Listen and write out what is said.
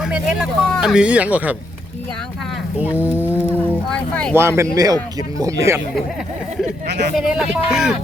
แม่นเฮ็ดละคร อันนี้อีหยังก่อครับ อีหยังค่ะ โอ้ ออยไฟ ว่าแม่นแนวกินบ่แม่นเด้ บ่แม่นเฮ็ดละคร